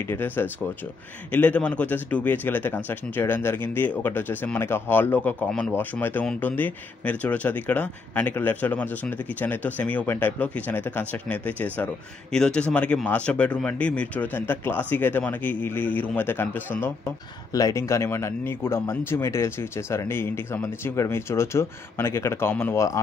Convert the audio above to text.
Details తెలుసుకోవచ్చు. ఇల్లు అయితే మనకు వచ్చేసి 2 BHK అయితే కన్స్ట్రక్షన్ చేయడం జరిగింది. ఒకటి వచ్చేసి మనకి హాల్లో ఒక కామన్ వాష్రూమ్ అయితే ఉంటుంది, మీరు చూడొచ్చు అది ఇక్కడ. అండ్ ఇక్కడ లెఫ్ట్ సైడ్ మనం చూసుకుంటే కిచెన్ అయితే సెమీ ఓపెన్ టైప్లో కిచెన్ అయితే కన్స్ట్రక్షన్ అయితే చేశారు. ఇది వచ్చేసి మనకి మాస్టర్ బెడ్రూమ్ అండి. మీరు చూడొచ్చు ఎంత క్లాసిక్ అయితే మనకి ఈ రూమ్ అయితే కనిపిస్తుందో. లైటింగ్ కానివ్వండి అన్నీ కూడా మంచి మెటీరియల్స్ యూజ్ చేశారండి ఈ ఇంటికి సంబంధించి. ఇక్కడ మీరు చూడొచ్చు మనకి ఇక్కడ కామన్.